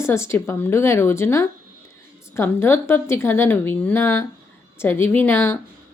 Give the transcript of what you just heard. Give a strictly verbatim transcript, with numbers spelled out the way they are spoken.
షష్ఠి పండుగ రోజున స్కందోత్పత్తి కథను విన్నా, చదివినా.